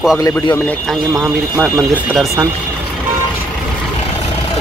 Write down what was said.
को अगले वीडियो में लेकर आएंगे महावीर मंदिर का दर्शन।